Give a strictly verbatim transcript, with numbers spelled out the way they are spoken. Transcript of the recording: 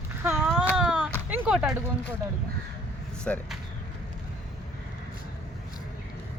హా, ఇంకోటి అడుగు, ఇంకోటి అడుగు. సరే.